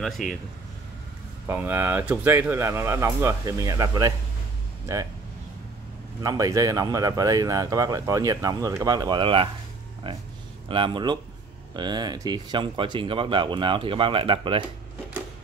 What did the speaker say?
Nó chỉ khoảng chục giây thôi là nó đã nóng rồi, thì mình lại đặt vào đây. Đấy, 5-7 giây là nóng rồi, đặt vào đây là các bác lại có nhiệt nóng rồi thì các bác lại bỏ ra là. Đấy, làm một lúc. Đấy, thì trong quá trình các bác đảo quần áo thì các bác lại đặt vào đây.